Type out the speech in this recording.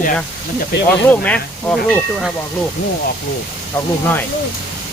นะ มันจะเป็น ออกลูกไหมออกลูกครับออกลูก งูออกลูก ออกลูกน้อย